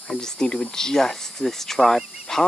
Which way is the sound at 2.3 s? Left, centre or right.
Centre.